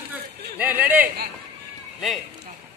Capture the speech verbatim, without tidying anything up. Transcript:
లే, రెడీ, లే.